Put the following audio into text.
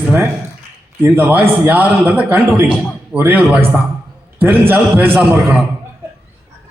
பேசுகிறேன். இந்த வாய்ஸ் யாருன்றதை கண்டுபிடிங்க. ஒரே ஒரு வாய்ஸ் தான், தெரிஞ்சாலும் பேசாமல் இருக்கணும்.